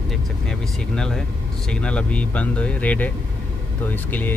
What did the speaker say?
देख सकते हैं अभी सिग्नल है, सिग्नल अभी बंद है, रेड है, तो इसके लिए।